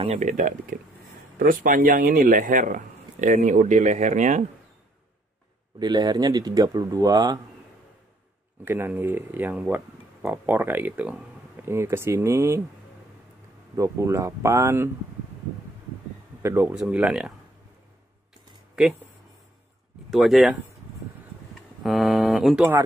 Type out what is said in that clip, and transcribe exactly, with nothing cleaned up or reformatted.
Beda dikit. Terus panjang ini leher, ya, ini O D lehernya, O D lehernya di tiga puluh dua, mungkin ini yang buat vapor kayak gitu. Ini ke sini dua puluh delapan sampai dua puluh sembilan ya. Oke, itu aja ya. Hmm, untuk harga.